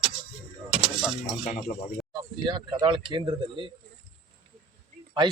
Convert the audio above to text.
ವ್ಯಾಪ್ತಿಯ ಕದಾಳ್ ಕೇಂದ್ರದಲ್ಲಿ.